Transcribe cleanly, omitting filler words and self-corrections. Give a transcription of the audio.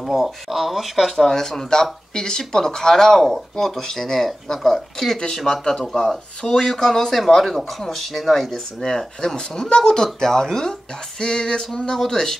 も、もしかしたらね、その脱皮で尻尾の殻をこうとしてね、なんか切れてしまったとか、そういう可能性もあるのかもしれないですね。でもそんなことってある？野生でそんなことで尻